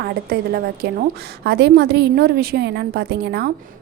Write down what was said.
அடுத்த இதில் வைக்கணும். அதே மாதிரி இன்னொரு விஷயம் என்னென்னு பார்த்தீங்கன்னா,